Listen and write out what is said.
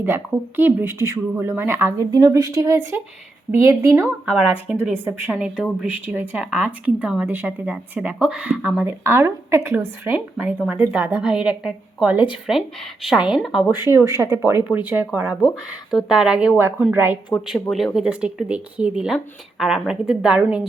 দেখো কি বৃষ্টি শুরু হলো, মানে আগের দিনও বৃষ্টি হয়েছে, বিয়ের দিনও, আবার আজ কিন্তু রিসেপশানেতেও বৃষ্টি হয়েছে। আর আজ কিন্তু আমাদের সাথে যাচ্ছে দেখো আমাদের আরও একটা ক্লোজ ফ্রেন্ড, মানে তোমাদের দাদা ভাইয়ের একটা কলেজ ফ্রেন্ড সায়ন। অবশ্যই ওর সাথে পরে পরিচয় করাবো, তো তার আগে ও এখন ড্রাইভ করছে বলে ওকে জাস্ট একটু দেখিয়ে দিলাম। আর আমরা কিন্তু দারুণ।